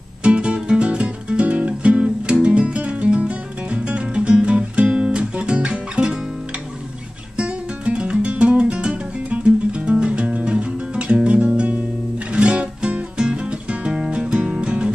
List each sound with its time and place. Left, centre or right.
0.2 s music: right
7.3 s music: right